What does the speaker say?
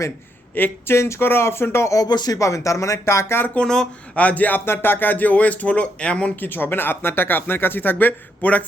Exchange করার অপশনটা অবশ্যই পাবেন। তার মানে টাকার কোনো যে আপনার টাকা যে ওয়েস্ট হলো এমন কিছু হবে না, আপনার টাকা আপনার কাছেই থাকবে। প্রোডাক্ট।